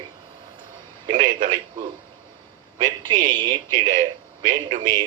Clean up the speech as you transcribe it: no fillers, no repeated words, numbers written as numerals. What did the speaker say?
இன்றைய தலைப்பு, வெற்றியை ஈட்டிட வேண்டுமே.